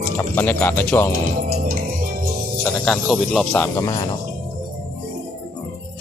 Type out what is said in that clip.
ครับบรรยากาศในช่วง สถานการณ์โควิดรอบ3ก็มาเนาะ